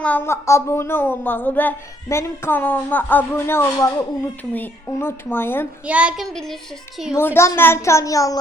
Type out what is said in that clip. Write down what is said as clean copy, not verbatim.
Kanalıma abone olmayı ve benim kanalıma abone olmayı unutmayın. Yəqin bilirsiniz ki, Yusuf Burada məni kimdir? tanıyanlar.